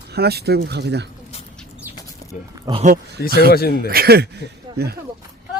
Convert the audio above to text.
하나씩 들고 가, 그냥. 어? 이게 제일 맛있는데. 예.